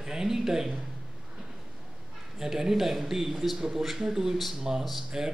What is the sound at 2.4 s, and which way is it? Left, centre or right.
Speech, centre.